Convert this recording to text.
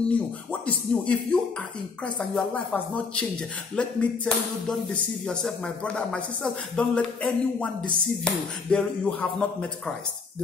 New. What is new? If you are in Christ and your life has not changed, let me tell you, don't deceive yourself, my brother, my sisters. Don't let anyone deceive you. There, you have not met Christ.